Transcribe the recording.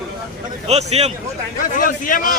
ఓ CM.